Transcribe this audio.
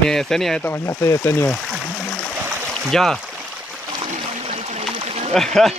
Yesenia, esta mañana Yesenia. Ya.